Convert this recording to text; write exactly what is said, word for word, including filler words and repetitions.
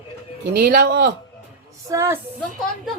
Kinilaw oh. Sas. Doon ko andang.